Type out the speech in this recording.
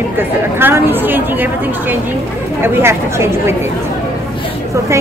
Because the economy is changing, everything's changing, and we have to change with it. So thank